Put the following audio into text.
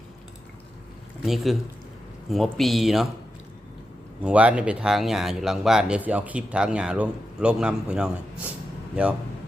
นี่คือหัวปีเนาะ เมื่อวานนี่ไปถางหญ้าอยู่หลังบ้าน เดี๋ยวสิเอาคลิปถางหญ้าลงนำพี่น้องเอ้ย เดี๋ยว